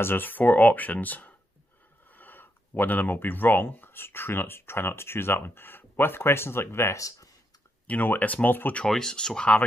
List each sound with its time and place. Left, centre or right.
0.0 s speech: left
7.8 s speech: left
8.8 s speech: centre